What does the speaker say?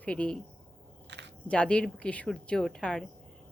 ফেরে, যাদের বুকে সূর্য ওঠার।